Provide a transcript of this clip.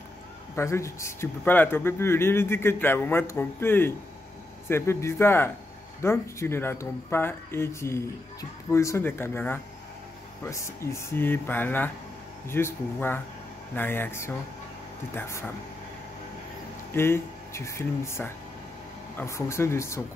Parce que tu ne peux pas la tromper, puis lui dire que tu l'as vraiment trompée. C'est un peu bizarre. Donc, tu ne la trompes pas et tu positionnes des caméras ici, par là, juste pour voir la réaction de ta femme. Et tu filmes ça en fonction de son